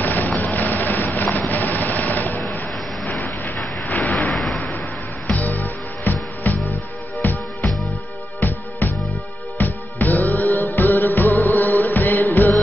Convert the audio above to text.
Nëpër borde.